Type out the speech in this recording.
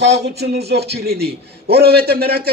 Խաղաղություն ուզող չի լինի, որովհետև նրանք։